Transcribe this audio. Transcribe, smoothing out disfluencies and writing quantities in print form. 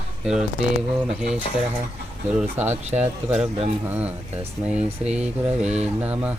గురుర్దేవో మహేశ్వరః గురుర్సాక్షాత్ పరబ్రహ్మ తస్మై శ్రీ గురవే నమః.